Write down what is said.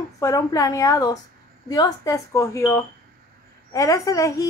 Fueron planeados. Dios te escogió. Eres elegido.